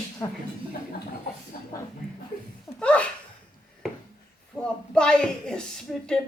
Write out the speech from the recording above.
Ach, vorbei is mit dem